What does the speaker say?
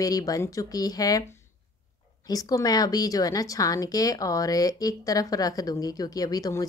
मेरी बन चुकी है। इसको मैं अभी जो है ना छान के और एक तरफ रख दूंगी, क्योंकि अभी तो मुझे।